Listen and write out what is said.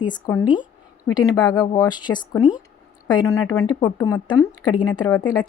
తీసుకోండి. వీటిని బాగా వాష్ చేసుకుని పైన ఉన్నటువంటి పొట్టు మొత్తం కడిగిన తర్వాత ఇలా